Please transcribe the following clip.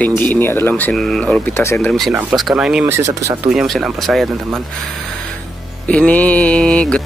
Tinggi ini adalah mesin Orbita Sentry, mesin amplas, karena ini mesin satu-satunya mesin amplas saya teman-teman. Ini.